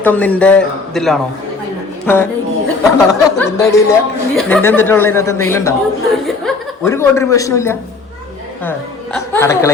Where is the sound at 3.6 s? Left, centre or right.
Centre.